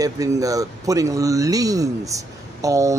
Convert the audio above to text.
Have been putting liens on.